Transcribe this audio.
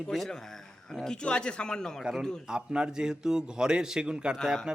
করেছিলাম, হ্যাঁ, আমি কিছু আছে সামান্য আমার, কারণ আপনার যেহেতু ঘরের সেগুন কাঠ, তাই আপনার।